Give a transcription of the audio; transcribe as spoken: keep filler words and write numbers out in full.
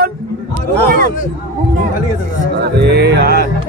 अरे यार.